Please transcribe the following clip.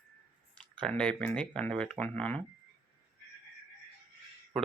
కండి అయిపోయింది, కండి పెట్టుకుంటున్నాను. ఇప్పుడు.